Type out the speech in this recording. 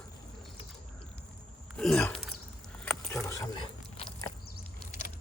চলো সামনে।